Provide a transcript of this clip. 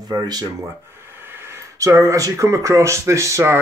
Very similar. So as you come across this side,